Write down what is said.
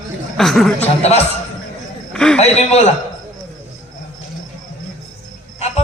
शांत बस. बाई, तुम्ही बोला. आपण.